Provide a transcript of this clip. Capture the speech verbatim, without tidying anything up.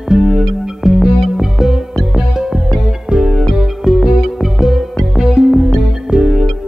(no speech)